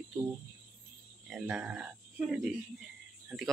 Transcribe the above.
Itu enak. Jadi nanti.